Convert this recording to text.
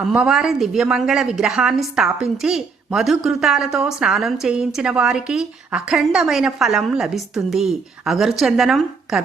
అమ్మవారి దివ్యమంగళ విగ్రహాన్ని స్థాపించి మధుఘృతాలతో స్నానం చేయించిన వారికి అఖండమైన ఫలం లభిస్తుంది. అగరుచందనం,